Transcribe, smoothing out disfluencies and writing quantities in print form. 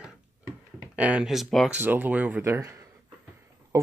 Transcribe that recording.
And his box is all the way over there.